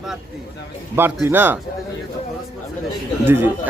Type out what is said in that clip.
বাড়তি না? জি জি।